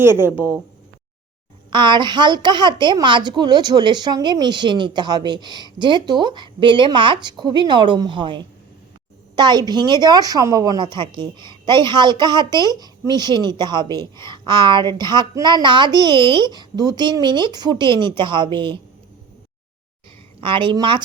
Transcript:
দিয়ে দেব। আর হালকা হাতে মাছগুলো ঝোলের সঙ্গে মিশিয়ে নিতে হবে, যেহেতু বেলে মাছ খুবই নরম হয়, তাই ভেঙে যাওয়ার সম্ভাবনা থাকে, তাই হালকা হাতেই মিশিয়ে নিতে হবে। আর ঢাকনা না দিয়েই 2-3 মিনিট ফুটিয়ে নিতে হবে। আর এই মাছ।